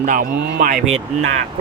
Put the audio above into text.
เราไม่ผิดหนัก